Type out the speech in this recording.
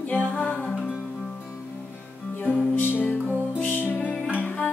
样，有些故事。